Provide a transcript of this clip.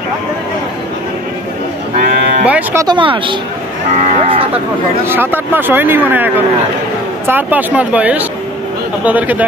বয়স কত মাস? 7-8 মাস হয়নি মনে হয় এখনো, 4-5 মাস বয়স। আপনাদেরকে।